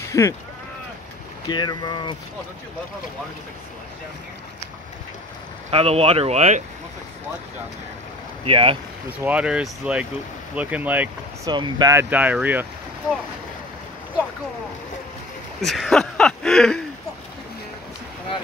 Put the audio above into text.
Get him off. Oh, don't you love how the water looks like sludge down here? How the water what? It looks like sludge down there. Yeah, this water is like looking like some bad diarrhea. Fuck! Fuck off! Fuck you.